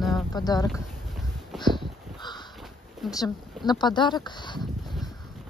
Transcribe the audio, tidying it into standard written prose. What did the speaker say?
На подарок. В общем, на подарок.